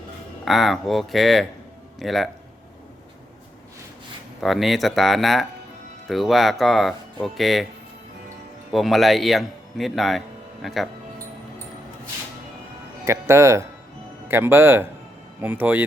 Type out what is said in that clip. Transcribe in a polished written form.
โอเค นี่แหละ ตอนนี้สถานะ ถือว่าก็โอเค พวงมาลัยเอียงนิดหน่อยนะครับ Caster camber มุม toe.